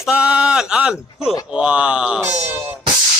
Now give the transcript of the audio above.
Tan, An. Wah.